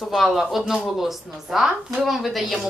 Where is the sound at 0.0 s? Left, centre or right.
Centre.